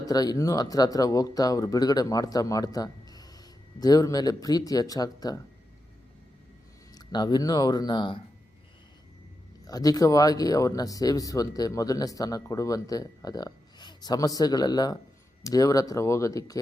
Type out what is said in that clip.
ಹತ್ರ ಇನ್ನೂ ಹತ್ರ ಹತ್ರ ಹೋಗ್ತಾ, ಅವರು ಬಿಡುಗಡೆ ಮಾಡ್ತಾ ಮಾಡ್ತಾ, ದೇವ್ರ ಮೇಲೆ ಪ್ರೀತಿ ಹೆಚ್ಚಾಗ್ತಾ, ನಾವಿನ್ನೂ ಅವ್ರನ್ನ ಅಧಿಕವಾಗಿ ಅವ್ರನ್ನ ಸೇವಿಸುವಂತೆ, ಮೊದಲನೇ ಸ್ಥಾನ ಕೊಡುವಂತೆ, ಅದ ಸಮಸ್ಯೆಗಳೆಲ್ಲ ದೇವರ ಹತ್ರ ಹೋಗೋದಕ್ಕೆ.